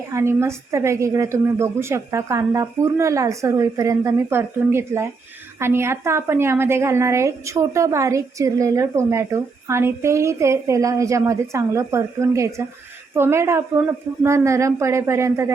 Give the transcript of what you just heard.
आणि मस्तपैकी इकडे तुम्ही बघू शकता, कांदा पूर्ण लालसर होईपर्यंत मी परतून घेतला आहे. आणि आता आपण यामध्ये घालणार आहे एक छोटं बारीक चिरलेलं टोमॅटो आणि तेही त्याला ह्याच्यामध्ये चांगलं परतून घ्यायचं. टोमॅटो आपण पूर्ण नरम पडेपर्यंत.